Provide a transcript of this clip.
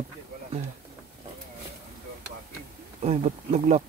Ay, ba't nag-lock?